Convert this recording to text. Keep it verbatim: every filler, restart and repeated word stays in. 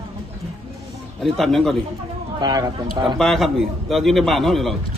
อันนี้ตำหยังก่อนนี่ ปลาครับตำปลา ตำปลาครับนี่ตอนอยู่ในบ้านเขานี่เรา